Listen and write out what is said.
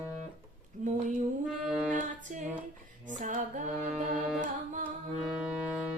ময়ূর নাচে সাগা গা মা।